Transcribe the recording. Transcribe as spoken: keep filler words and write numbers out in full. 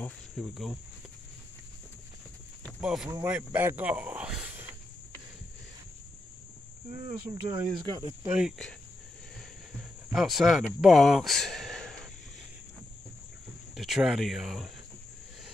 Here we go. Buff them right back off. Yeah, sometimes you just got to think outside the box to try to uh,